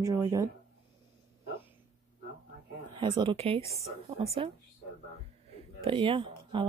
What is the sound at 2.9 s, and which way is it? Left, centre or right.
Speech, centre.